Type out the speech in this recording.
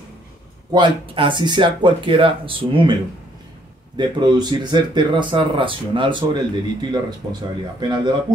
Así sea cualquiera su número, de producir certeza racional sobre el delito y la responsabilidad penal de la culpa.